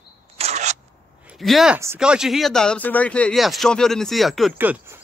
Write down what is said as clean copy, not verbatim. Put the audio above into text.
Yes! Guys, you hear that? That was very clear. Yes, John Feilden is here. Good, good.